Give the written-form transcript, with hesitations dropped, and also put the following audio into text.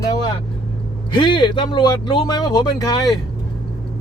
นะว่า พี่ตำรวจรู้ไหมว่าผมเป็นใคร